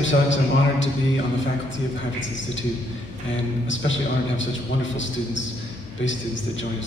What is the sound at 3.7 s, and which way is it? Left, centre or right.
A man's voice, left.